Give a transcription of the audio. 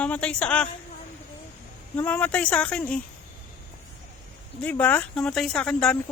Namamatay sa akin eh. 'Di ba? Namatay sa akin, dami ko.